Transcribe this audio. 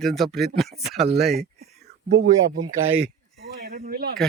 त्यांचा प्रयत्न चाललाय. बघूया आपण काय.